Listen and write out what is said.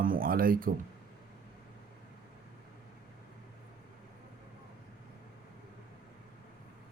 Alaikum.